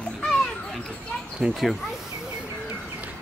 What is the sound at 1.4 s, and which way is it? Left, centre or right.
Speech, right.